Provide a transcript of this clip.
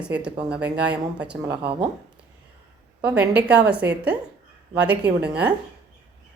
சேர்த்துக்கோங்க, வெங்காயமும் பச்சை மிளகாவும். இப்போ வெண்டைக்காவை சேர்த்து வதக்கி விடுங்க.